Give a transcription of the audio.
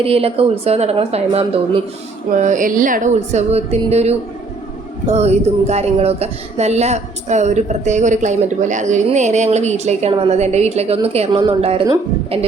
ഏരിയയിലൊക്കെ ഉത്സവം നടക്കുന്ന ടൈമാണെന്ന് തോന്നുന്നു. എല്ലായിടവും ഉത്സവത്തിന്റെ ഒരു ഇതും കാര്യങ്ങളൊക്കെ നല്ല ഒരു പ്രത്യേക ഒരു ക്ലൈമറ്റ് പോലെ. അത് കഴിഞ്ഞ് നേരെ ഞങ്ങൾ വീട്ടിലേക്കാണ് വന്നത്. എന്റെ വീട്ടിലേക്കൊന്ന് കയറണമെന്നുണ്ടായിരുന്നു. എന്റെ.